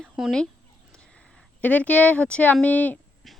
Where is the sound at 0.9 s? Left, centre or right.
Centre.